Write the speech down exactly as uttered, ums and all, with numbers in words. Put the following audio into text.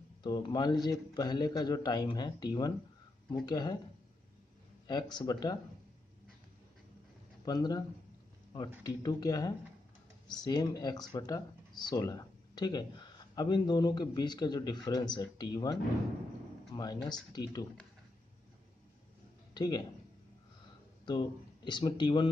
तो मान लीजिए पहले का जो टाइम है टी वन वो क्या है, एक्स बटा पंद्रह, और टी टू क्या है, सेम एक्स बटा सोलह, ठीक है। अब इन दोनों के बीच का जो डिफरेंस है T one minus T two, ठीक है, तो इसमें टी वन।